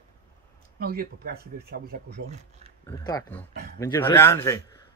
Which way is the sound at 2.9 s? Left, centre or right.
Centre.